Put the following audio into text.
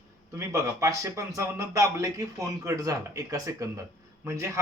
तुम्ही बघा, 555 दाबले की फोन कट झाला एका सेकंदात. म्हणजे हा.